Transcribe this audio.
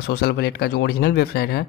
Social wallet का जो original website है।